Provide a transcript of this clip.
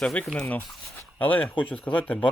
Це викинено. Але я хочу сказати,